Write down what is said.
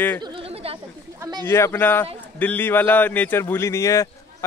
ये अपना दिल्ली वाला नेचर भूली नहीं है।